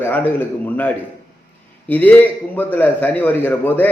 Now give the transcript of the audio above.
ஆண்டுகளுக்கு முன்னாடி இதே கும்பத்தில் சனி வருகிற போதே.